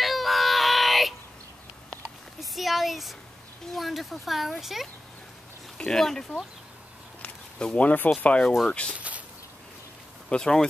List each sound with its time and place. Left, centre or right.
0.0 s child singing: centre
2.0 s a sound: centre
3.7 s speech: centre
7.2 s a sound: centre
8.2 s speech: centre
10.3 s speech: centre